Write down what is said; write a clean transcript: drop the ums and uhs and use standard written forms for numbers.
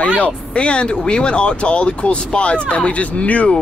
I know. And we went out to all the cool spots and we just knew.